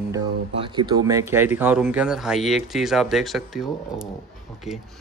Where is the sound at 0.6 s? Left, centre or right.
Centre.